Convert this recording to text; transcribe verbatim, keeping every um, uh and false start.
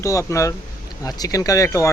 তো আপনার chicken curry একটা।